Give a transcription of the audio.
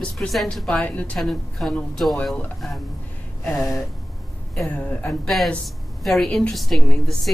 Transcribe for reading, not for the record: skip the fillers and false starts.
Was presented by Lieutenant Colonel Doyle and bears, very interestingly, the